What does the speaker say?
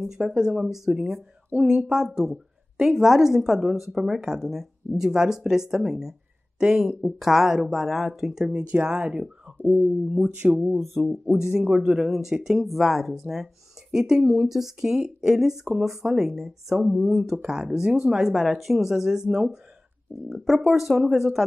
A gente vai fazer uma misturinha, um limpador. Tem vários limpadores no supermercado, né? De vários preços também, né? Tem o caro, o barato, o intermediário, o multiuso, o desengordurante, tem vários, né? E tem muitos que eles, como eu falei, né? São muito caros. E os mais baratinhos, às vezes, não proporcionam o resultado.